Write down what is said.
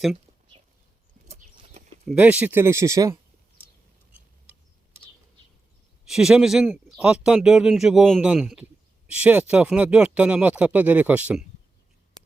5 litrelik şişe. Şişemizin alttan 4. boğumdan şişe etrafına 4 tane matkapla delik açtım.